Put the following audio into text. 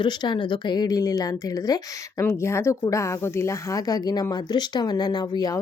ಅದೃಷ್ಟ ಅನ್ನೋದು ಕೈ ಹಿಡೀಲಿಲ್ಲ ಅಂತ ಹೇಳಿದ್ರೆ ನಮ್ಗೆ ಯಾವುದು ಕೂಡ ಆಗೋದಿಲ್ಲ. ಹಾಗಾಗಿ ನಮ್ಮ ಅದೃಷ್ಟವನ್ನು ನಾವು ಯಾವ